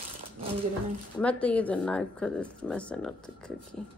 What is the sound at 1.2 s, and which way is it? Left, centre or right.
A woman's voice, centre.